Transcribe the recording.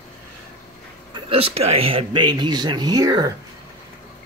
This guy had babies in here.